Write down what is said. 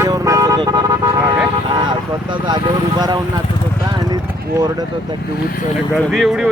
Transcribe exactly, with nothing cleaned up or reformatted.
जागेवर नाचत होता. हा काय? हा, स्वतः जागेवर उभा राहून नाचत होता आणि ओरडत होता की उचल, उचल, गर्दी एवढी.